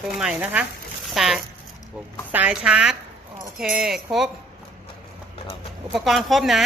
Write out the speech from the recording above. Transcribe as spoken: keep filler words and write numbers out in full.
ตัวใหม่นะคะ สาย ผม สายชาร์จ โอเค ครบ ครับ อุปกรณ์ครบนะ